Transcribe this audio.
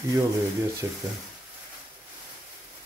İyi oluyor gerçekten.